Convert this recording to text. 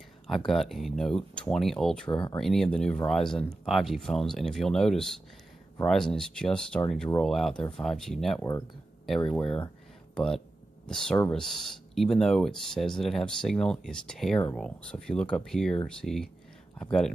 I've got a Note 20 Ultra or any of the new Verizon 5G phones, and if you'll notice, Verizon is just starting to roll out their 5G network everywhere, but the service, even though it says that it has signal, is terrible. So if you look up here, see, I've got it.